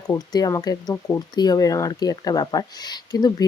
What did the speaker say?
করতে আমাকে একদম করতেই হবে, এরকম আর কি একটা ব্যাপার। কিন্তু।